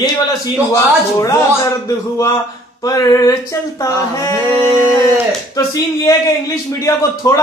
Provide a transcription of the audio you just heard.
यही वाला सीन हुआ, थोड़ा दर्द हुआ पर चलता है। तो सीन ये है कि इंग्लिश मीडिया को थोड़ा।